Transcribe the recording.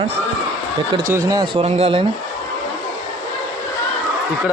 ఎక్కడ చూసినా సొరంగాలేని. ఇక్కడ.